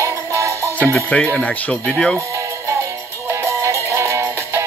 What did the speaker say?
Simply play an actual video.